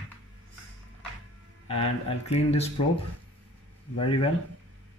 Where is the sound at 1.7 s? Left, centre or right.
Centre.